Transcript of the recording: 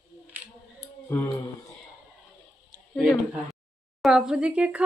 হুম। বাপুজিকে।